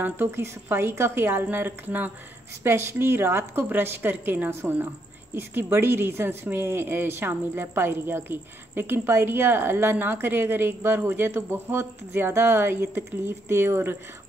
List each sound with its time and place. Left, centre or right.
0.0 s a woman's voice: right